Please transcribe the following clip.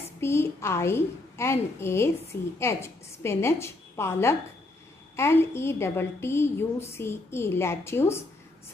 SPINACH spinach, palak. LETTUCE lettuce.